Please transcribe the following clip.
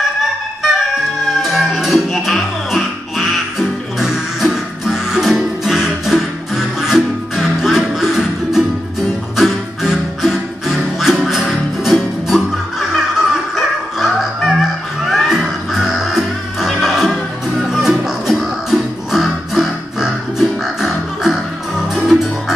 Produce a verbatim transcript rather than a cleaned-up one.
(no speech)